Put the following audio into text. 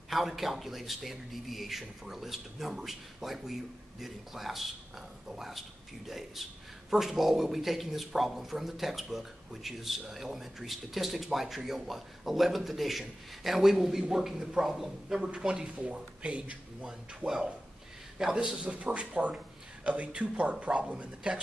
How to calculate a standard deviation for a list of numbers like we did in class the last few days. First of all, we'll be taking this problem from the textbook, which is Elementary Statistics by Triola, 11th edition, and we will be working the problem number 24, page 112. Now, this is the first part of a two-part problem in the